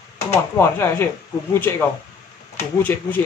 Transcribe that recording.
Come on, come on, saya, sip. Kugucek kau. Kugucek, gucek.